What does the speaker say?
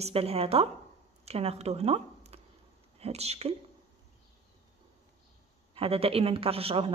بالنسبة لهذا كناخذو هنا هذا الشكل هذا، دائما كنرجعوه هنا.